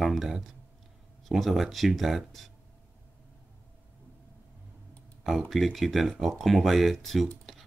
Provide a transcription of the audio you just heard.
That. So once I've achieved that, I'll click it, then I'll come over here to